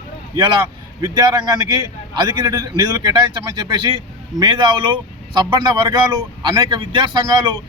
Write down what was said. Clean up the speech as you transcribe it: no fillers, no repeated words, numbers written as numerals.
ఇలా విద్యారంగానికి అధిక నిధులు కేటాయించమని చెప్పేసి మేధావులు, సబ్బండ వర్గాలు, అనేక విద్యా సంఘాలు.